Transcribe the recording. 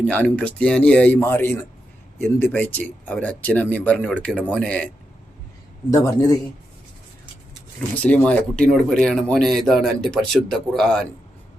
ഞാനും ക്രിസ്ത്യാനിയായി മാറിയെന്ന്. എന്ത് പയച്ച് അവരച്ഛനമ്മയും പറഞ്ഞു കൊടുക്കേണ്ട മോനെ. എന്താ പറഞ്ഞത്? ഒരു മുസ്ലിമായ കുട്ടീനോട് പറയാണ്, മോനെ ഇതാണ് എന്റെ പരിശുദ്ധ ഖുർആൻ.